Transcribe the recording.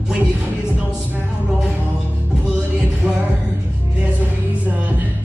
When your kids don't smile no more, put in work, there's a reason.